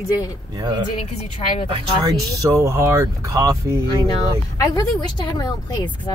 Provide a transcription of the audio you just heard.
You didn't. Yeah. You didn't because you tried with the coffee. I tried so hard. Coffee. I know. Like, I really wished I had my own place because I